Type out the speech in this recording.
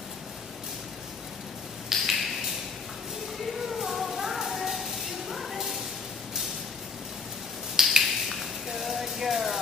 You knew all about it. You love it. Good girl.